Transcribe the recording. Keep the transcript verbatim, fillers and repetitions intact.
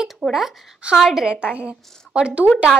थोड़ा हार्ड रहता है। और दूध डाल।